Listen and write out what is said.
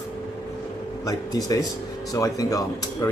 like these days. So I think very.